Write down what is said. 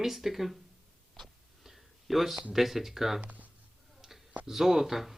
Містики. І ось 10к золота.